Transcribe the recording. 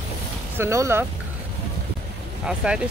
So no luck outside the